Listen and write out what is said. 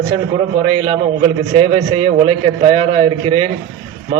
கூட குறையில்லாம உங்களுக்கு சேவை செய்ய உழைக்க தயாரா இருக்கிறேன்.